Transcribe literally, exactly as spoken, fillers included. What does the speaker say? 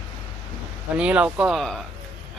วันนี้เราก็